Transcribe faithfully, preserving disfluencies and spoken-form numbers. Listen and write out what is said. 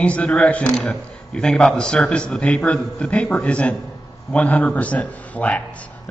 The direction. If you think about the surface of the paper, the, the paper isn't one hundred percent flat.